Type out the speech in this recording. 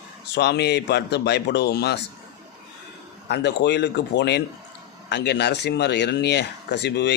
சுவாமியை பார்த்து பயப்படுவோமா? அந்த கோயிலுக்கு போனேன். அங்கே நரசிம்மர் இரண்ய கசிபுவை.